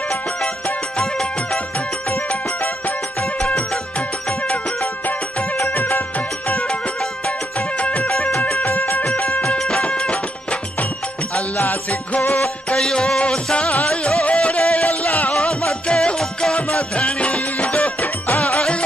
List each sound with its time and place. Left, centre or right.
0.9 s music: centre
5.7 s music: left
6.1 s music: left
8.1 s music: centre
8.6 s music: left
9.0 s music: left
9.6 s music: centre
9.8 s music: left
11.3 s music: left
12.7 s music: centre; by 15.3 s left
15.3 s music: centre
16.5 s music: left